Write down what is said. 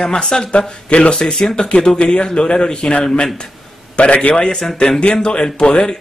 más alta que los 600 que tú querías lograr originalmente, para que vayas entendiendo el poder.